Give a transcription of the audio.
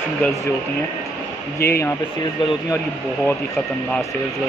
Girls जो होती हैं ये यहाँ पे सेल्स गर्ल होती हैं और ये बहुत ही ख़तरनाक सेल्स गर्ल।